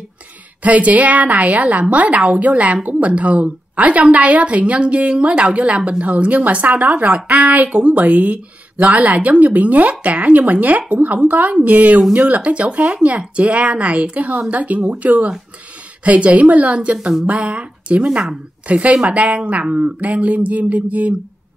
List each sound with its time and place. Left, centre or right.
0.6 s a woman's voice: right